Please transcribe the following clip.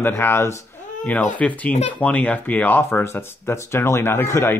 That has, 15, 20 FBA offers. That's generally not a good idea.